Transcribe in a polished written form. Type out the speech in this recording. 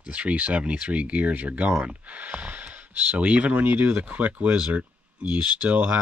The 373 gears are gone. So even when you do the quick Wizert, you still